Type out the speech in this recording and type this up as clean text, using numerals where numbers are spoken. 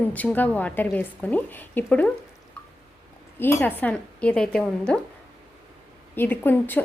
కొంచెంగా వాటర్ వేసుకొని ఇప్పుడు ఈ రసాన్ని ఏదైతే ఉందో ఇది కొంచెం.